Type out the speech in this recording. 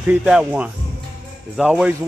Repeat that one. There's always